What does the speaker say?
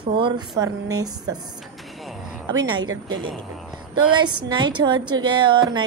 4 furnaces. अभी night के लिए निकल। तो गाइस नाइट हो चुके हैं और नाइट।